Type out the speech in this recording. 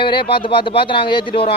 டிரைவரே பார்த்து பார்த்து பார்த்து நாங்கள் ஏற்றிட்டு வரோம்.